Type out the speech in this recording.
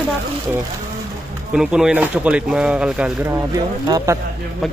Oh. Punong-puno yan ng chocolate mga kalkal. Grabe oh. Apat. Pag